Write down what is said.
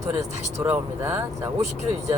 턴에서 다시 돌아옵니다. 자, 50km.